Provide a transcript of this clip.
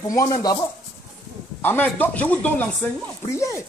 Pour moi-même d'abord. Amen. Donc, je vous donne l'enseignement. Priez.